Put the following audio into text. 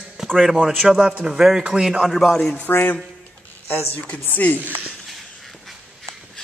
Great amount of tread left and a very clean underbody and frame, as you can see.